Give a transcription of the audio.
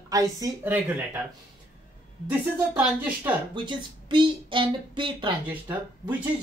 IC regulator. This is a transistor which is PNP transistor, which is